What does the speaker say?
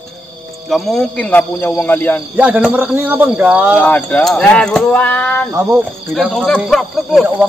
Gak mungkin nggak punya uang kalian. Ya ada nomor rekening apa enggak? Nggak ada. Eh, buruan. Kamu bilang kami punya uang.